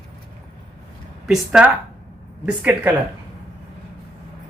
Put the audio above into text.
Pista biscuit colour.